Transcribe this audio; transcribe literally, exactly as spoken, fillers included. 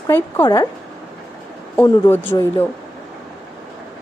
Subscribe করার অনুরোধ রইল।